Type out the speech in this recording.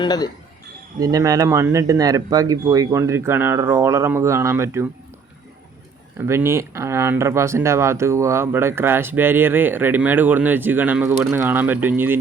ഇതിന്റെ മേലെ മണ്ണിട്ട് നിരപ്പാക്കി പോയിക്കൊണ്ടിരിക്കുകയാണ്. അവിടെ റോളർ നമുക്ക് കാണാൻ പറ്റും. അപ്പം ഇനി അണ്ടർപാസിന്റെ ആ ഭാഗത്തേക്ക് പോവാം. ഇവിടെ crash barrier readymade കൊടുന്ന് വെച്ചിരിക്കുകയാണ്, നമുക്ക് ഇവിടുന്ന് കാണാൻ പറ്റും. ഇനി.